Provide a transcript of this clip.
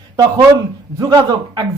তখন যোগাযোগ এক।